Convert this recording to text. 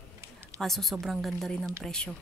Kaso sobrang ganda rin ng presyo.